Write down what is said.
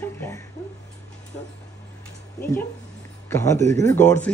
कहाँ देख रहे गौर से?